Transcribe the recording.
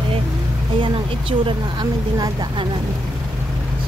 Eh, ayan ang itsura ng aming dinadaanan.